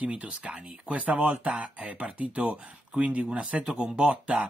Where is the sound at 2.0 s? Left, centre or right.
Right.